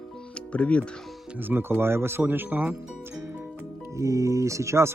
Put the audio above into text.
Привіт з Миколаєва сонячного. І сейчас.